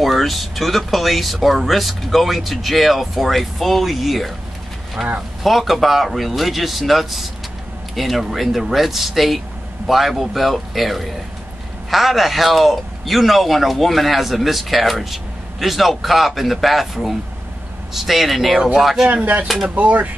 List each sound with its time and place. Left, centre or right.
0.0 s speech: centre
18.6 s speech: centre
19.0 s speech: right
19.4 s speech: centre
19.7 s speech: right